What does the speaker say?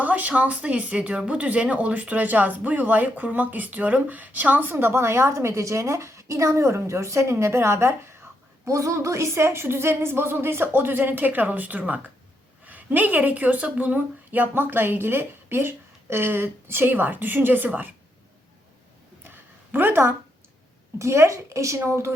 Daha şanslı hissediyor. Bu düzeni oluşturacağız. Bu yuvayı kurmak istiyorum. Şansın da bana yardım edeceğine inanıyorum diyor. Seninle beraber bozuldu ise, şu düzeniniz bozulduysa o düzeni tekrar oluşturmak. Ne gerekiyorsa bunu yapmakla ilgili bir şey var, düşüncesi var. Burada diğer eşin olduğu